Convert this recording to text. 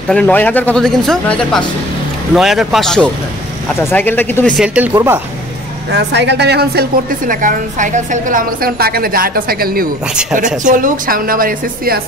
তাহলে 9000 কত দিয়ে কিনছো? 9500। 9500। আচ্ছা, সাইকেলটা কি তুমি সেল টেল করবা? সাইকেলটা আমি এখন সেল করতেছি না, কারণ সাইকেল সেল করলে আমার কাছে এখন টাকা নেই, যা একটা সাইকেল নিব। আচ্ছা, চলুক, সামনে আবার এসএসসি আছে।